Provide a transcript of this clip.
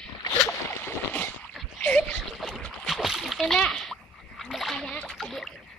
Kana. Kaya.